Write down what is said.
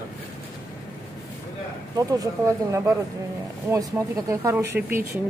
Ну, тут же холодильное оборудование. Ой, смотри, какая хорошая печень.